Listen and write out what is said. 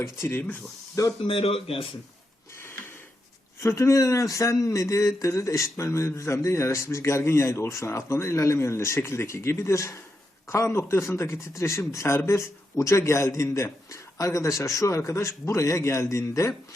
Triğimiz bu. 4 numara gelsin. Sürtünme önemsenmedidir. Eşit bölmeli düzlemde yerleştirilmiş gergin yayda oluşan atmalar ilerleme yönünde şekildeki gibidir. K noktasındaki titreşim serbest uca geldiğinde, arkadaşlar şu arkadaş buraya geldiğinde.